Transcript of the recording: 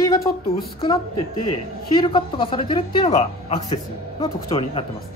がちょっと薄くなっててヒールカットがされてるっていうのがアクセスの特徴になってます。